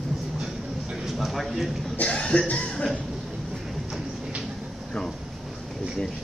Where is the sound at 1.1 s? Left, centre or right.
Centre.